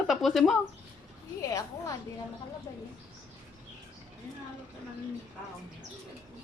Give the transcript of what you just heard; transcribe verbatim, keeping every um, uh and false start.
Tapusin mo. Hindi, ako nga, di na makalabay eh. Ay, nalo ka ng tao.